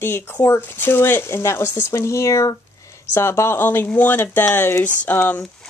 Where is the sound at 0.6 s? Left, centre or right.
Left.